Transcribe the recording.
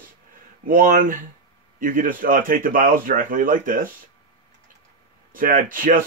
One, you can just take the bottles directly like this. Say I just